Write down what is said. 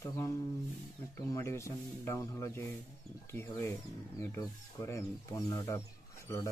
তখন একটু motivation down হলো যে কী হবে ইউটিউব করে 15টা 16টা।